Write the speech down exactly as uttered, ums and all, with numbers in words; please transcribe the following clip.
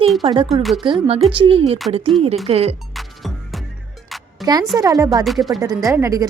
படக்குழுவுக்கு மகிழ்ச்சியை ஏற்படுத்தி இருக்கு. கேன்சரால பாதிக்கப்பட்டிருந்த நடிகர்.